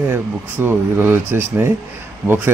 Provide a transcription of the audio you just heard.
Books ఈరోజు వచ్చేసినాయి. Books.